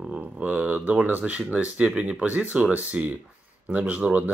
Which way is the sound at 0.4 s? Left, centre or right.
Right.